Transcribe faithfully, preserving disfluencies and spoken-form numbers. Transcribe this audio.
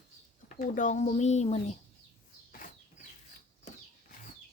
กระปูดองบ่มีมื้อนี้